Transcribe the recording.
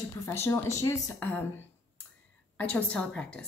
To professional issues, I chose telepractice.